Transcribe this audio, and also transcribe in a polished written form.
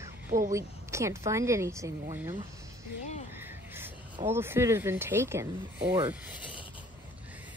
Well, we can't find anything, William. Yeah. All the food has been taken, or.